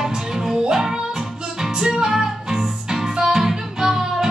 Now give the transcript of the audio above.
World, look to us, find a model.